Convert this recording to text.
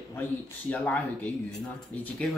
可以試下拉佢幾遠啦，你自己去。